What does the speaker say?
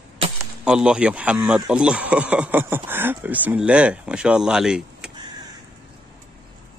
الله يا محمد الله. بسم الله ما شاء الله عليك.